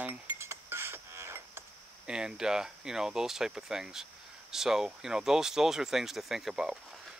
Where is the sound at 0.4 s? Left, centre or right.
Right.